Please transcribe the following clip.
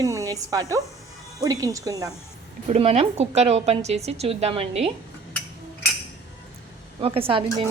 Minutes పాటు ఉడికించుకుందాం. ఇప్పుడు మనం కుక్కర్ ఓపెన్ చేసి చూద్దామండి. ఒకసారి దీన్ని.